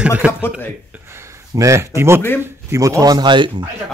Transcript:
Immer kaputt, ey. Ne, die Motoren halten.